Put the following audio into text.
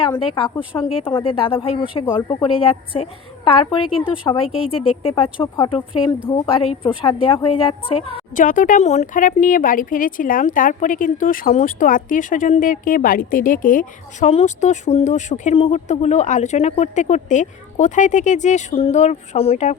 আমাদের কাকুর সঙ্গে তোমাদের দাদাভাই বসে গল্প করে যাচ্ছে। তারপরে কিন্তু সবাইকে এই যে দেখতে পাচ্ছ ফটো ফ্রেম, ধূপ আর এই প্রসাদ দেওয়া হয়ে যাচ্ছে। যতটা মন খারাপ নিয়ে বাড়ি ফিরেছিলাম, তারপরে কিন্তু সমস্ত আত্মীয় স্বজনদেরকে বাড়িতে ডেকে সমস্ত সুন্দর সুখের মুহূর্তগুলো আলোচনা করতে করতে কোথায় থেকে যে সুন্দর সময়টা।